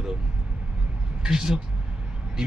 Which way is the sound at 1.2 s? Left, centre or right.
Centre.